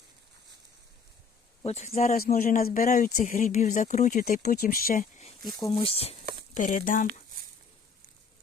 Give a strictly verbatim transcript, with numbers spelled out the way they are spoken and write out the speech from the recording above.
От зараз, може, назбираю цих грибів, закрутю, та й потім ще і комусь передам.